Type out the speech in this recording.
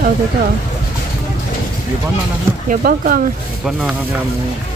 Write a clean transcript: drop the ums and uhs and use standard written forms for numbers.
Ờ, tôi có. Giờ bao con mà. Bao nó.